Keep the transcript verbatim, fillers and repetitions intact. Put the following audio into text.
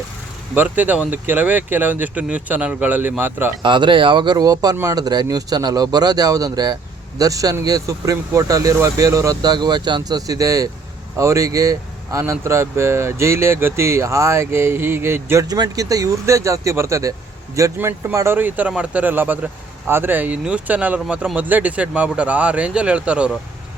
ಬರ್ತಿದೆ ಒಂದು ಕೆಲವೇ ಕೆಲವೊಂದಿಷ್ಟು ನ್ಯೂಸ್ ಚಾನಲ್ಗಳಲ್ಲಿ ಮಾತ್ರ. ಆದರೆ ಯಾವಾಗಾರು ಓಪನ್ ಮಾಡಿದ್ರೆ ನ್ಯೂಸ್ ಚಾನಲು ಬರೋದು ಯಾವುದಂದರೆ, ದರ್ಶನ್ಗೆ ಸುಪ್ರೀಂ ಕೋರ್ಟಲ್ಲಿರುವ ಬೇಲು ರದ್ದಾಗುವ ಚಾನ್ಸಸ್ ಇದೆ, ಅವರಿಗೆ ಆನಂತರ ಬ ಜೈಲೇ ಗತಿ, ಹಾಗೆ ಹೀಗೆ. ಜಡ್ಜ್ಮೆಂಟ್ಗಿಂತ ಇವ್ರದ್ದೇ ಜಾಸ್ತಿ ಬರ್ತದೆ. ಜಡ್ಜ್ಮೆಂಟ್ ಮಾಡೋರು ಈ ಥರ ಮಾಡ್ತಾರಲ್ಲ, ಆದರೆ ಆದರೆ ಈ ನ್ಯೂಸ್ ಚಾನಲವ್ರು ಮಾತ್ರ ಮೊದಲೇ ಡಿಸೈಡ್ ಮಾಡ್ಬಿಟ್ಟಾರೆ, ಆ ರೇಂಜಲ್ಲಿ ಹೇಳ್ತಾರೆ ಅವರು.